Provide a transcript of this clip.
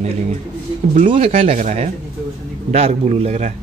लेंगे। ब्लू है क्या लग रहा है, डार्क ब्लू लग रहा है।